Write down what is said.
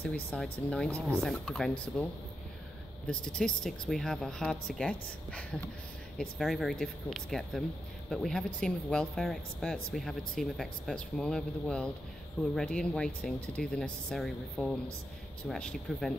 Suicides are 90% preventable. The statistics we have are hard to get. It's very, very difficult to get them. But we have a team of welfare experts, we have a team of experts from all over the world who are ready and waiting to do the necessary reforms to actually prevent.